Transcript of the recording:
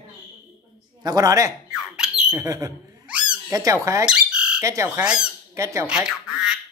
Nào con nói đây. Két chào khách, két chào khách, két chào khách.